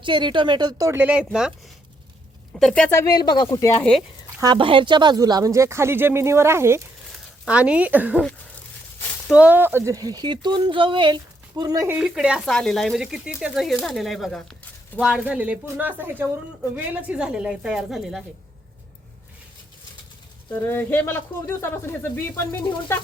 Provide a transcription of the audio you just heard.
Cherry tomato तोडलेले आहेत ना, तर त्याचा वेल बघा कुठे आहे. हा बाहेरच्या बाजूला म्हणजे खाली जमिनीवर आहे आणि तो इथून जो वेल पूर्ण हे इकडे असा आलेला आहे. म्हणजे किती त्याचं हे झालेलं आहे बघा, वाढ झालेली आहे पूर्ण. असं ह्याच्यावरून वेलच हे झालेला आहे, तयार झालेला आहे. तर हे मला खूप दिवसापासून ह्याचं बी पण मी नेऊन टाक.